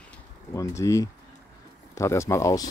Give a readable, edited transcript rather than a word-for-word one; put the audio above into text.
Und sie tat erstmal aus.